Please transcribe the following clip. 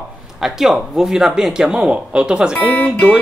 Aqui, ó, vou virar bem aqui a mão, ó. Eu tô fazendo 1, 2,